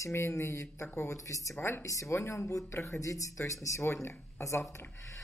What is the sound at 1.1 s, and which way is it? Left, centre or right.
Speech, left.